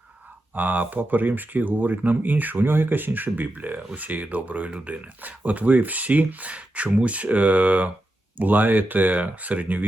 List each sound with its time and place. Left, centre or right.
0.5 s speech: right